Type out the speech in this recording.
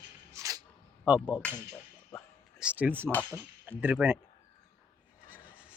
అబ్బా, స్టిల్స్ మాత్రం అదిరిపోయినాయి.